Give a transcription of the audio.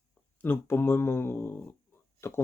Ну, по-моєму, такому.